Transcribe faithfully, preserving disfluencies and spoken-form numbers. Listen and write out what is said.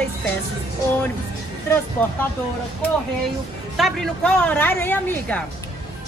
Peças, ônibus, transportadora, correio. Tá abrindo qual horário aí, amiga?